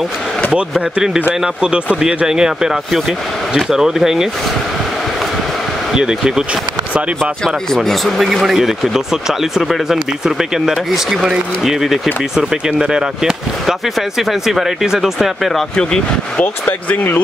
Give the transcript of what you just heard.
बहुत बेहतरीन डिजाइन आपको दोस्तों दिए जाएंगे यहाँ पे राखियों के। जी सर और दिखाएंगे। ये देखिए कुछ सारी बासमा राखी बनना 20 रुपए की पड़ेगी। ये देखिए 240 रुपए डजन, 20 रुपए के अंदर है। 20 की पड़ेगी। ये भी देखिए 20 रुपए के अंदर है राखी। काफी fancy fancy varieties है दोस्तों यहाँ पे राखियों की। Box packaging.